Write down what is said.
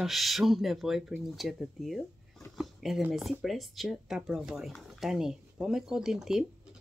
Shumë nevojë për një gjë të tillë, edhe mezi pres që ta provoj. Tani, po me kodin tim,